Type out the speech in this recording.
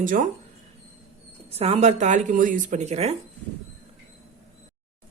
கொஞ்சம் சாம்பார் தாளிக்கும் போது யூஸ் பண்ணிக்கிறேன்.